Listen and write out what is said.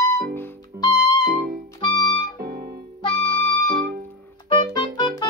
(no speech)